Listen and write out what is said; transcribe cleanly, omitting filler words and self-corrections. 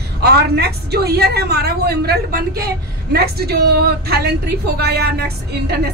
और नेक्स्ट जो ईयर है हमारा वो एमरल्ड बन के नेक्स्ट जो थाईलैंड ट्रिप होगा या नेक्स्ट इंटरनेशनल।